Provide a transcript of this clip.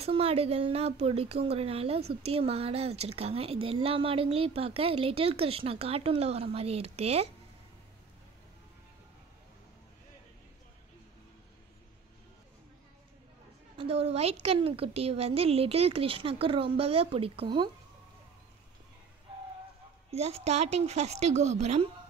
பசுமாடுகள்னால் பிடிக்குங்கிறனால சுற்றியும் மாடாக வச்சுருக்காங்க. இது எல்லா மாடுங்களையும் பார்க்க லிட்டில் கிருஷ்ணா கார்ட்டூனில் வர மாதிரி இருக்குது. அந்த ஒரு ஒயிட் கண்ணு குட்டி வந்து லிட்டில் கிருஷ்ணாக்கு ரொம்பவே பிடிக்கும். இதுதான் ஸ்டார்டிங் ஃபஸ்ட்டு கோபுரம்.